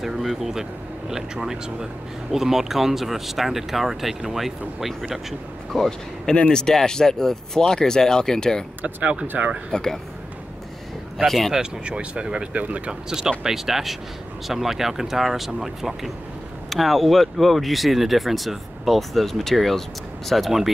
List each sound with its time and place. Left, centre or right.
0.0 s speech: centre
5.7 s speech: centre
8.8 s speech: right
9.7 s speech: centre
11.2 s speech: centre
11.5 s speech: right
13.4 s speech: centre